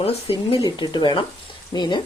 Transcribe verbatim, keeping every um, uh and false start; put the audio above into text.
നമ്മൾ സിമ്മിലിട്ടിട്ട് വേണം മീൻ.